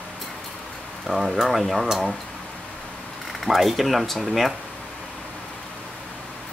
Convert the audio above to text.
Rồi, rất là nhỏ gọn, 7.5 cm.